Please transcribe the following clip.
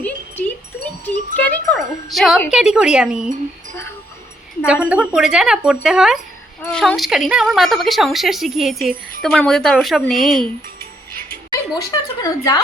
টিপ, তুমি টিপ ক্যারি করো? সব ক্যারি করি আমি, যখন তখন পড়ে যায় না, পড়তে হয়। সংস্কারই না, আমার মা তো আমাকে সংস্কার শিখিয়েছে, তোমার মধ্যে তো আর ওসব নেই। বসে আছো কেন? যাও।